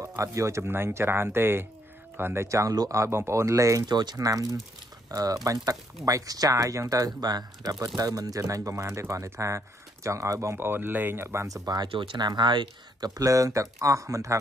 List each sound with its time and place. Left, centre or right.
0.0 s speech: right
2.4 s speech: right
2.9 s speech: right
3.8 s speech: right
4.3 s speech: right
10.6 s speech: right
11.4 s speech: right
11.9 s speech: right
13.1 s speech: right